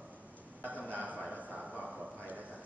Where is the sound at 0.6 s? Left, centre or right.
Right.